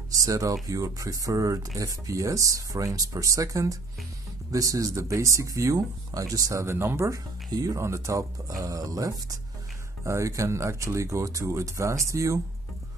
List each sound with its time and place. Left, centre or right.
0.2 s speech: right
7.5 s speech: right